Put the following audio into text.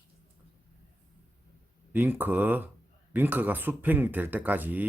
링크가 수평이 될 때까지.